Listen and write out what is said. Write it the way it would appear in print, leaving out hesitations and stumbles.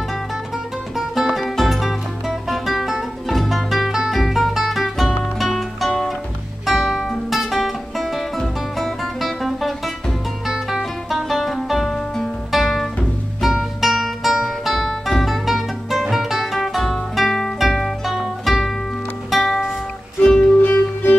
(no speech)